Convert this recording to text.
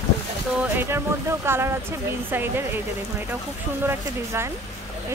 তো এটার মধ্যেও কালার আছে বিন সাইডের। এই যে দেখুন, এটাও খুব সুন্দর একটা ডিজাইন।